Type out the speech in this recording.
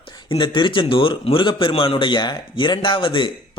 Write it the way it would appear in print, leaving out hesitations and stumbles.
இந்த திருச்செந்தூர் முருகப்பெருமானுடைய இரண்டாவது